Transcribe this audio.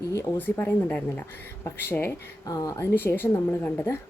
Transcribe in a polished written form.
ഈ ഓസി പറയുന്നുണ്ടായിരുന്നില്ല. പക്ഷേ അതിനുശേഷം നമ്മൾ കണ്ടത്